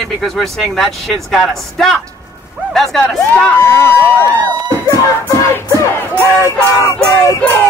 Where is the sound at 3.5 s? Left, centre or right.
Left.